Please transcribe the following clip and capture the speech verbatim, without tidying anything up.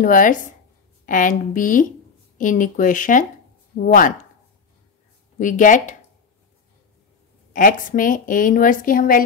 Inverse and B in equation one. We get x में A inverse की हम value.